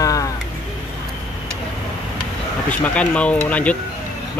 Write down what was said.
Habis makan mau lanjut.